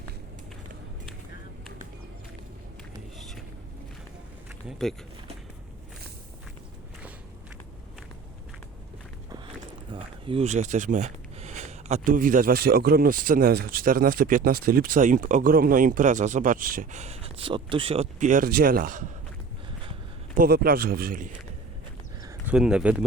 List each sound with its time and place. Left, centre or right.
4.8 s speech: centre
9.9 s speech: right
20.3 s speech: right
22.2 s speech: centre